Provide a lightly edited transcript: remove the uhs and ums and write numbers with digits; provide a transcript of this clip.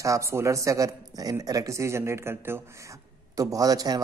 आप सोलर से अगर इलेक्ट्रिसिटी जनरेट करते हो तो बहुत अच्छा।